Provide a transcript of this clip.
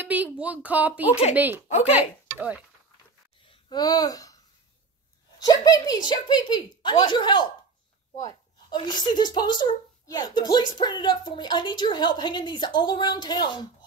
Give me one copy to me. Okay. All right. Chef Pee Pee, Chef Pee Pee, I need your help. What? Oh, you see this poster? Yeah. The police printed it up for me. I need your help hanging these all around town.